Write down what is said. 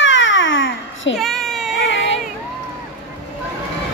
Sí.